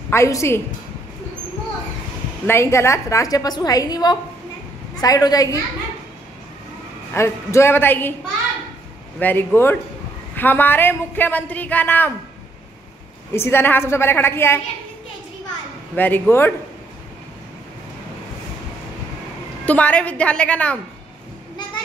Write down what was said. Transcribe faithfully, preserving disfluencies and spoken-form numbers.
आयुषी। नहीं, गलत, राष्ट्रीय पशु है ही नहीं वो, साइड हो जाएगी। जोया बताएगी। Very good. हमारे मुख्यमंत्री का नाम? इसी ने हाथ सबसे पहले खड़ा किया है। Very good. तुम्हारे विद्यालय का नाम?